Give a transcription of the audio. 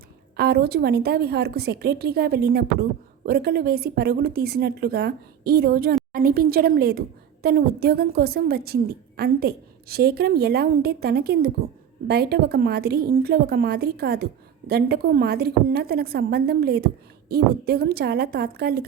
ఆ రోజు వనితావిహార్ కు సెక్రటరీగా వెళ్ళినప్పుడు ఉరకలు వేసి పరుగులు తీసినట్లుగా ఈ రోజు అనిపించడం లేదు. తను ఉద్యోగం కోసం వచ్చింది. అంతే. శేఖరం ఎలా వుంటే తనకెందుకు? బయట ఒక మాదిరి, ఇంట్లో ఒక మాదిరి కాదు. గంటకో మాదిరిగున్నా తనకు సంబంధం లేదు. ఈ ఉద్యోగం చాలా తాత్కాలికం.